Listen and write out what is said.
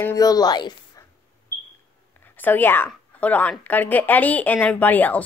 In real life. So yeah, hold on. Gotta get Eddie and everybody else.